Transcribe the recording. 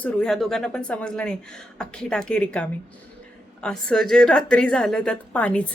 सुरू. ह्या दोघांना पण समजलं नाही, अख्खी टाकी रिकामी. असं जे रात्री झालं, त्यात पाणीच.